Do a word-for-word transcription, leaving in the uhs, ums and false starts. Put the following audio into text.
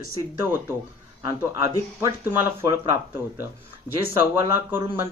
सिद्ध होतो आणि तो अधिक पट तुम्हाला फळ प्राप्त होतं. जे सव्वा लाख करून.